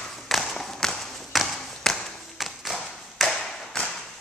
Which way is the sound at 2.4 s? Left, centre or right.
Centre.